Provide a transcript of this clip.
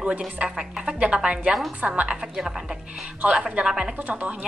Dua jenis efek, efek jangka panjang sama efek jangka pendek. Kalau efek jangka pendek tuh contohnya